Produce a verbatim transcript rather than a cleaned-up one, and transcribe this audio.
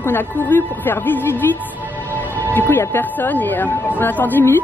On a couru pour faire vite, vite, vite. Du coup, il n'y a personne et euh, on attend dix minutes.